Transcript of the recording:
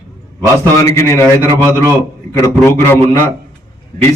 వాస్తవానికి నేను హైదరాబాద్లో ఇక్కడ ప్రోగ్రాం ఉన్నా.